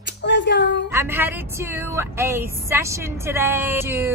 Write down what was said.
Let's go. I'm headed to a session today to